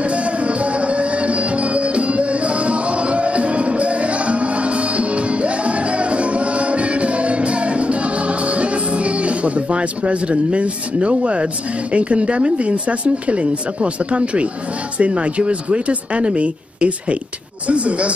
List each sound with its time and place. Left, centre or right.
0.1 s music: right
11.9 s speech: right